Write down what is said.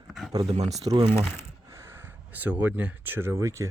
Продемонструємо сьогодні черевики.